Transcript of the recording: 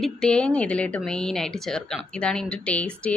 ഈ തേങ്ങ ഇതിലോട്ട് മെയിനായിട്ട് ചേർക്കണം. ഇതാണ് ഇതിന്റെ ടേസ്റ്റ്.